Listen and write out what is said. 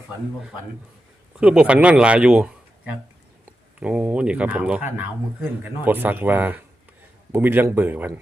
ฝันบ่ฝัน คือบ่ฝันนอนหลายอยู่ จัก โอ้ นี่ครับผมเนาะ ข้าหนาวมื้อคืนก็นอน พ่อศักดิ์ว่าบ่มีเรื่องเบอร์วัน